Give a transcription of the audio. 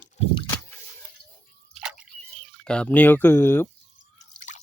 ครับนี่ก็คือ